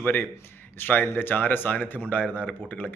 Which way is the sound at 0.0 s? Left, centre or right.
Left.